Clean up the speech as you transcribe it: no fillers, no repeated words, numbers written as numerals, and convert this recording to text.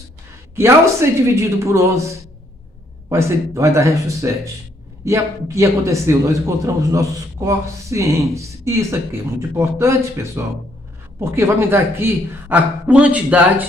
Que ao ser dividido por 11, vai dar resto 7. E o que aconteceu? Nós encontramos nossos quocientes. E isso aqui é muito importante, pessoal, porque vai me dar aqui a quantidade.